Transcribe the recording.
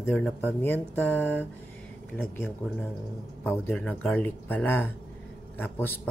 Na paminta, lagyan ko ng powder na garlic pala. Tapos